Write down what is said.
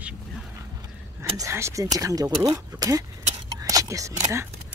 심고요. 한 40cm 간격으로 이렇게 심겠습니다.